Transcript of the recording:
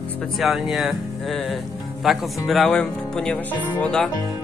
Specjalnie tak wybrałem, ponieważ jest woda.